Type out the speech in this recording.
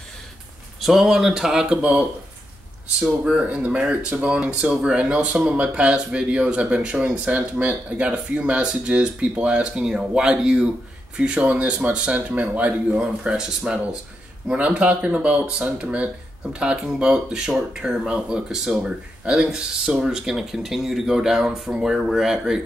So I want to talk about silver and the merits of owning silver. I know some of my past videos I've been showing sentiment. I got a few messages, people asking, you know, why do you, if you're showing this much sentiment, why do you own precious metals? When I'm talking about sentiment, I'm talking about the short-term outlook of silver. I think silver is going to continue to go down from where we're at right